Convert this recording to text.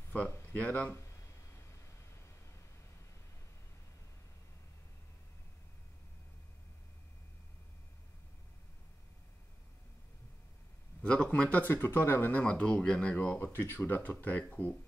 F1. Za dokumentaciju i tutoriale nema druge nego otići u datoteku.